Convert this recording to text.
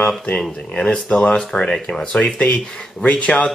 Up the ending, and it's the last card that came out. So if they reach out